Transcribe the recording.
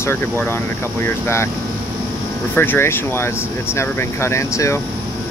Circuit board on it a couple years back. Refrigeration wise, it's never been cut into.